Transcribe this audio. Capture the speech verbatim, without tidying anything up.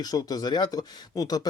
Йшов то заряд. Ну, та.